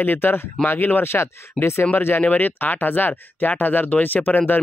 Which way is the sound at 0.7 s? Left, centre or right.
Left.